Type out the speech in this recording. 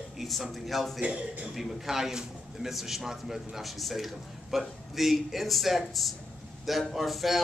Eat something healthy and be mekayim the mitzvah shmatim nafshi seichem. But the insects that are found.